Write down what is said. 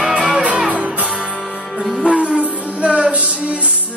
And move for love, she said.